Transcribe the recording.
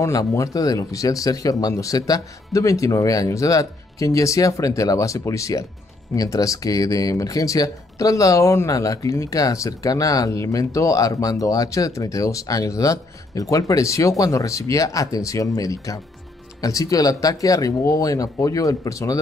La muerte del oficial Sergio Armando Z, de 29 años de edad, quien yacía frente a la base policial, mientras que de emergencia trasladaron a la clínica cercana al elemento Armando H, de 32 años de edad, el cual pereció cuando recibía atención médica. Al sitio del ataque arribó en apoyo el personal de